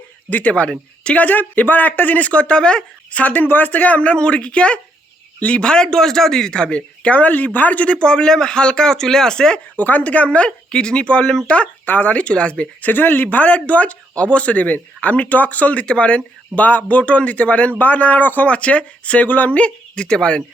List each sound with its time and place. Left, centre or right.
0.3 s speech: left
7.9 s speech: centre
9.7 s speech: left
12.9 s speech: left; by 20.4 s centre